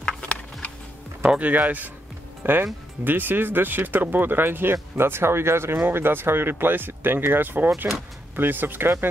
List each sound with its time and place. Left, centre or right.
0.0 s a sound: centre
1.2 s speech: centre
2.4 s speech: right